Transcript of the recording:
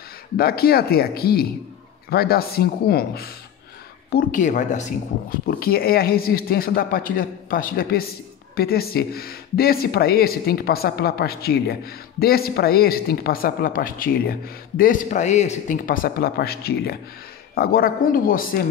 Daqui até aqui vai dar 5 ohms. Por que vai dar 5 ohms? Porque é a resistência da pastilha PTC. Desse para esse tem que passar pela pastilha. Desse para esse tem que passar pela pastilha. Desse para esse tem que passar pela pastilha. Agora, quando você